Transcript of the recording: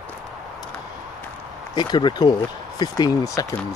It could record 15 seconds.